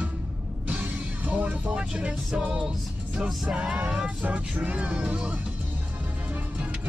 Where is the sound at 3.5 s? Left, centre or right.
Centre.